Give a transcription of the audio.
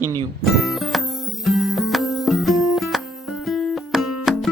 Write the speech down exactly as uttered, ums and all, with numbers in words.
Continue.